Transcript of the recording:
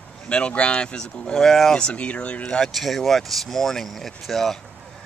Mental grind, physical grind. Well, get some heat earlier today. I tell you what, this morning it.